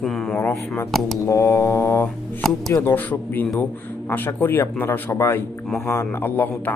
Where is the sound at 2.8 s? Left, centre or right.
Left.